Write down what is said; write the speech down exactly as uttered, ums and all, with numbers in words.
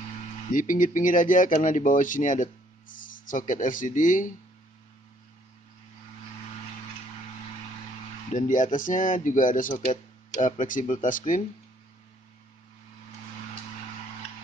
Di pinggir-pinggir aja karena di bawah sini ada soket L C D. Dan di atasnya juga ada soket uh, fleksibel touchscreen.